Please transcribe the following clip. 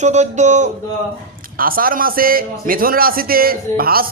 14 আষাঢ় মাসে মিথুন রাশিতে।